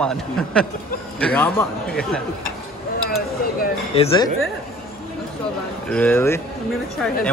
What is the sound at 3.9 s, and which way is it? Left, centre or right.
Speech, centre.